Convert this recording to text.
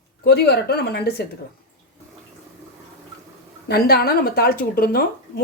கொதி வரட்டும், நம்ம நண்டு சேர்த்துக்கலாம். நண்டு ஆனால் நம்ம தாளித்து விட்டுருந்தோம்.